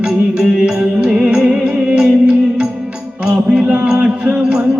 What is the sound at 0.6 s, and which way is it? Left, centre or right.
Music, centre.